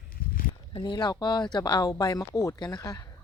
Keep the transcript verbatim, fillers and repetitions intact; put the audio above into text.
อันนี้เราก็จะมาเอาใบมะกรูดกันนะคะ